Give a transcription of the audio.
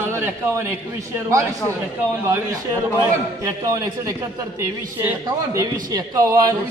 1051, 2100 रुपये, 51, 2200 रुपये, 51, 61, 71, 2300, 2351.